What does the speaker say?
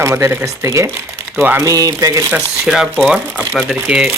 আমাদের কাছ থেকে। তো আমি প্যাকেটটা ছেঁড়ার পর আপনাদেরকে